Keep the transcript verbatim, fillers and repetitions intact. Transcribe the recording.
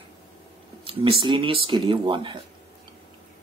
Miscellaneous के लिए one है।